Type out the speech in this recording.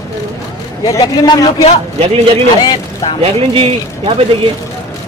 ये Jacqueline ma'am look here. Jacqueline, Jacqueline, Jacqueline जी यहाँ पे देखिए।